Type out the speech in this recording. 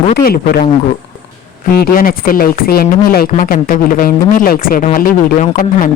తెలుపు రంగు. వీడియో నచ్చితే లైక్ చేయండి. మీ లైక్ మాకు ఎంతో విలువైంది. మీరు లైక్ చేయడం వల్ల ఈ వీడియో కొంతమంది.